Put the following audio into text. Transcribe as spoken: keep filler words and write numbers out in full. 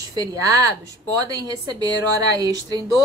Feriados podem receber hora extra em dobro.